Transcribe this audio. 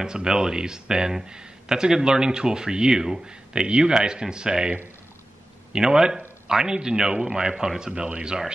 Abilities, then that's a good learning tool for you that you guys can say, you know what? I need to know what my opponent's abilities are.